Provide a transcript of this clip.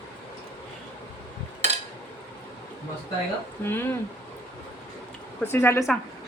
मस्त आहे का? कसे झालं सांग.